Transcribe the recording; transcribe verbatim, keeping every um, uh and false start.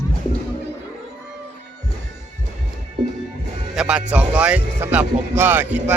แต่บัตร สองร้อยสำหรับผมก็คิดว่า